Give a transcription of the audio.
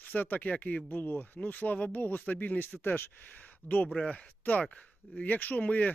Все так, як і було. Ну, слава Богу, стабільність — це теж добре. Так, якщо ми.